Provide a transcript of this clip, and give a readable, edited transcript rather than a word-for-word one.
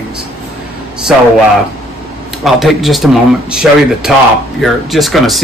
So I'll take just a moment to show you the top. You're just going to see.